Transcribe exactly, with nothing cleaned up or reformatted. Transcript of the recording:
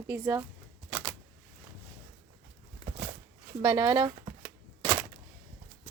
Pizza, banana.